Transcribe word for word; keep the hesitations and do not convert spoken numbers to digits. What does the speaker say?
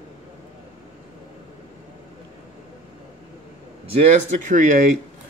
Just to create.